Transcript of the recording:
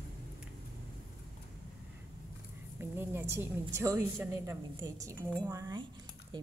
Mình lên nhà chị mình chơi cho nên là mình thấy chị mua hoa ấy. Thì